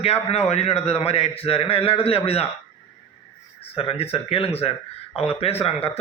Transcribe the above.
கேப்டனாக வழி நடத்துகிற மாதிரி ஆயிடுச்சு சார். ஏன்னா எல்லா இடத்துலையும் அப்படி தான் சார். ரஞ்சித் சார் கேளுங்க சார், அவங்க பேசுகிறாங்க.